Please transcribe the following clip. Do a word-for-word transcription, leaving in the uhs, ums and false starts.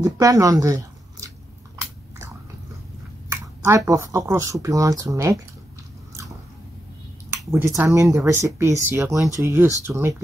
Depend on the type of okra soup you want to make will determine the recipes you are going to use to make.